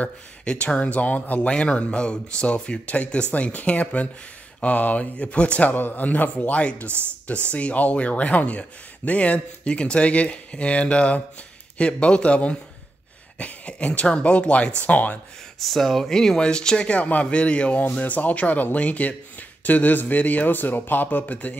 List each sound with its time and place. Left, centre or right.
0.0 s a man's voice: left
1.5 s a man's voice: left
5.7 s speech: left
6.4 s a man's voice: left
15.6 s a man's voice: centre; by 21.5 s left